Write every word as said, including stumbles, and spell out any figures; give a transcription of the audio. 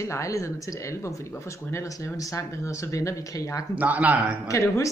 Lejligheden og til det album, fordi hvorfor skulle han ellers lave en sang, der hedder Så vender vi kajakken? Nej, nej, nej. nej. Kan du huske?